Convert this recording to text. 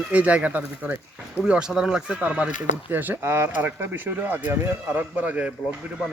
এই জায়গাটার ভিতরে খুবই অসাধারণ লাগছে তার বাড়িতে ঘুরতে এসে। আর আরেকটা বিষয় হলো, আগে আমি আরেকবার আগে ব্লগ ভিডিও।